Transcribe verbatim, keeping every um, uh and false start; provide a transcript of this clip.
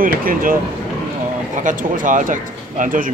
이렇게 이제 어, 바깥쪽을 살짝 만져주면.